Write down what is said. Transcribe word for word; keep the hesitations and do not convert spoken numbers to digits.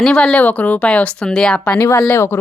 పని వల్లే ఒక రూపాయి వస్తుంది, ఆ పని వల్లే ఒక.